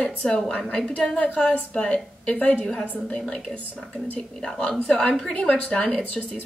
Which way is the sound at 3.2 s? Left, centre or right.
Centre.